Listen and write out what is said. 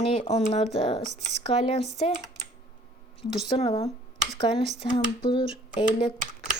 Hani onlarda Cities Skylines'te dursana lan. Skylines'te hem budur. E ile.